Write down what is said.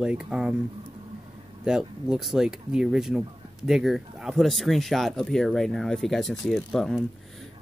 Like, that looks like the original Digger. I'll put a screenshot up here right now if you guys can see it, but.